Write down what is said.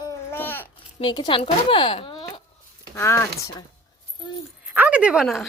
মেয়েকে চান করাবা? আচ্ছা, আমাকে দেবো না।